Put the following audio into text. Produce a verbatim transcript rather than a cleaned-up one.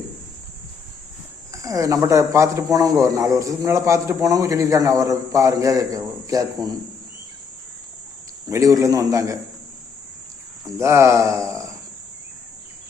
நம்மகிட்ட பார்த்துட்டு போனவங்க, ஒரு நாலு வருஷத்துக்கு முன்னால் பார்த்துட்டு போனவங்க சொல்லியிருக்காங்க, அவரை பாருங்க கேட்கணும். வெளியூர்லேருந்து வந்தாங்க. வந்தால்.